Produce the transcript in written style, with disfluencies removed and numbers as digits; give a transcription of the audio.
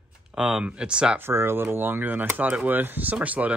It sat for a little longer than I thought it would. Summer slowdown.